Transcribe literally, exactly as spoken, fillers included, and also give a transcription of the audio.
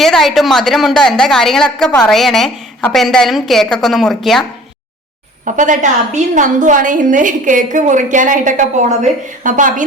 ഏതായിട്ടും മധുരമുണ്ടോ എന്താ കാര്യങ്ങളൊക്കെ പറയണേ. അപ്പൊ എന്തായാലും കേക്കൊക്കെ ഒന്ന് മുറിക്കുക. അപ്പൊ അതേട്ടാ, അബിയും നന്ദുവാണ് ഇന്ന് കേക്ക് മുറിക്കാനായിട്ടൊക്കെ പോണത്. അപ്പൊ അബി.